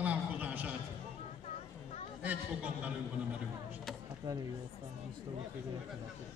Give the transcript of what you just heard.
Találkozását. Egy fokon belül van a merülés. Hát elég jól felhúzta, úgyhogy elfelejtettem.